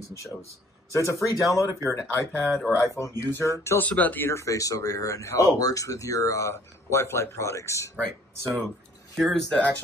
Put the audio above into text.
And shows. So it's a free download if you're an iPad or iPhone user. Tell us about the interface over here and how it works with your WiFly products. Right. So here's the actual